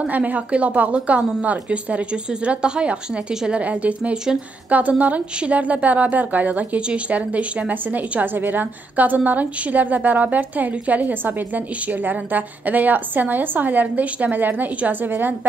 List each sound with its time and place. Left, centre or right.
0.0 s a woman's voice: right